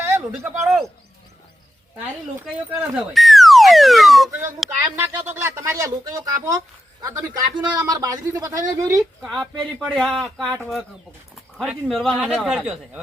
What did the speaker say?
એ લોઢી કપાળો. તારી લોકઈઓ કરે છે ભાઈ. તમારી લોકઈઓ હું કાયમ ના કહેતો કે લા તમારી આ લોકઈઓ કાપો. આ તમે કાપ્યું ના, અમારી બાજરીની પથારી નહીં જોઈ. કાપેલી પડી. હા, કાટ ખર્ચીને મેળવાનો છે. કાટ જ ખર્ચો છે.